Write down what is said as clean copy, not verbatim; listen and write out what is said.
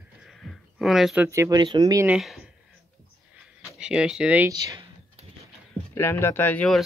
În rest, toți iepării sunt bine. Și ăștia de aici le-am dat azi ori.